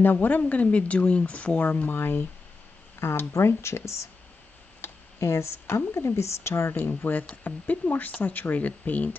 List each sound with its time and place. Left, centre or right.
0.0 s speech: left
1.7 s speech: left
3.3 s speech: left
4.8 s a sound: left
5.2 s speech: left
7.1 s speech: left